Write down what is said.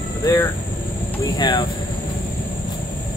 There we have.